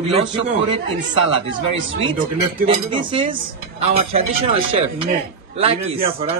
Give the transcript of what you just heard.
We also put it in salad. It's very sweet. And this is our traditional chef. Ναι. Lakis.